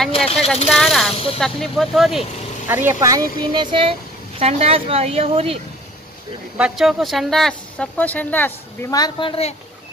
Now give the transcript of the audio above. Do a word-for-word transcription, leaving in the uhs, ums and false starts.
पानी ऐसा गंदा आ रहा, हमको तकलीफ बहुत हो रही और ये पानी पीने से संडास ये हो रही, बच्चों को संडास, सबको संडास, बीमार पड़ रहे।